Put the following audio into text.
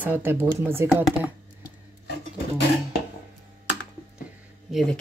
होता है, बहुत मज़े का होता है। तो ये देखिए।